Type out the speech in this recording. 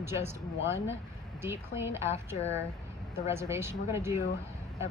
Just one deep clean after the reservation. We're gonna do